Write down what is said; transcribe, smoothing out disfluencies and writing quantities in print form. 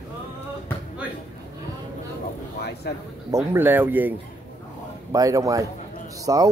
Bóng leo viền bay ra ngoài. 6.